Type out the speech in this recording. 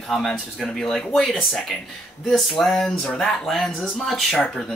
Comments who's going to be like, wait a second, this lens or that lens is much sharper than